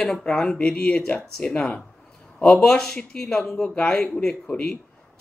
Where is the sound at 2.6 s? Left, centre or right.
Centre.